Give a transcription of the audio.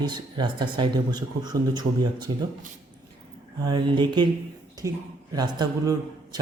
রাস্তার সাইডে বসে খুব সুন্দর ছবি আঁকছিল। আর লেকের ঠিক রাস্তাগুলোর।